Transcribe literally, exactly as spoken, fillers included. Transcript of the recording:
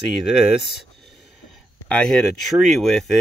See this? I hit a tree with it.